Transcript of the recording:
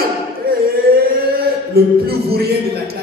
Le plus vaurien de la classe.